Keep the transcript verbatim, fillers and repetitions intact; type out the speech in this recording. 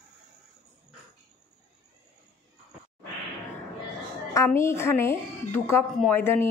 আমি এখানে দু কাপ ময়দা নিয়ে।